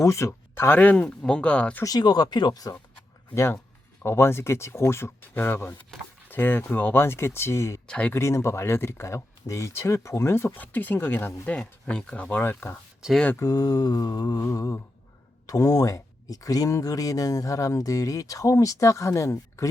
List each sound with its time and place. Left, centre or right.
0.0 s speech: left
0.7 s speech: left
1.8 s mantra: left
3.3 s speech: left
7.9 s speech: centre
8.1 s speech: left
11.4 s speech: centre
12.4 s speech: left
13.0 s speech: centre
13.4 s mantra: left
14.4 s speech: left